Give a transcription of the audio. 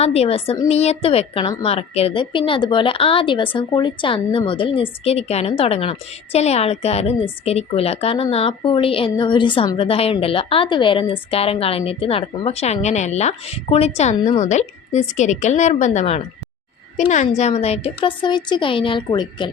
ആ ദിവസം നിയ്യത്ത് വെക്കണം, മറക്കരുത്. പിന്നെ അതുപോലെ ആ ദിവസം കുളിച്ച അന്ന് മുതൽ നിസ്കരിക്കാനും തുടങ്ങണം. ചില ആൾക്കാർ നിസ്കരിക്കൂല, കാരണം നാപ്പുളി എന്നൊരു സമ്പ്രദായം ഉണ്ടല്ലോ, അതുവരെ നിസ്കാരം കളഞ്ഞിട്ട് നടക്കും. പക്ഷെ അങ്ങനെയല്ല, കുളിച്ച അന്ന് മുതൽ നിസ്കരിക്കൽ നിർബന്ധമാണ്. പിന്നെ അഞ്ചാമതായിട്ട് പ്രസവിച്ച് കഴിഞ്ഞാൽ കുളിക്കൽ.